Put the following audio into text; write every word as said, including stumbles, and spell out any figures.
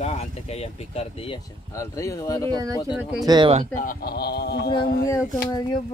Antes que habían picardías, al río se va los Sí, va. Un gran miedo que me dio.